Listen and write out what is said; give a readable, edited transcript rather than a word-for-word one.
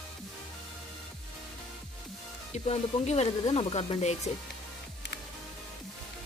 இப்போ அந்த பொங்கி வர்றது தான் நம்ம கார்பன் டை ஆக்சைடு.